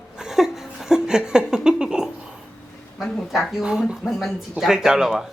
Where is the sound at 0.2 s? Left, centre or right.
Centre.